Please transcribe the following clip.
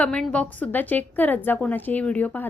Comment बॉक्ससुद्धा check करत जा कोणाचेही व्हिडिओ पाहत.